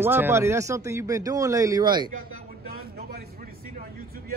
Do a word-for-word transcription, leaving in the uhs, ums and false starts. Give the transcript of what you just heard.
Wide body, that's something you've been doing lately, right? Got that one done. Nobody's really seen it on YouTube yet.